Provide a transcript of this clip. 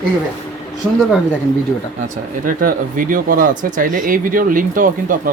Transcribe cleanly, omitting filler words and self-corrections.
এই যে ভাইয়া, সুন্দরভাবে দেখেন ভিডিওটা। আচ্ছা, এটা একটা ভিডিও করা আছে, চাইলে এই ভিডিওর লিঙ্কটাও কিন্তু আপনারা।